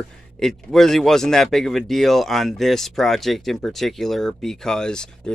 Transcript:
It really wasn't that big of a deal on this project in particular because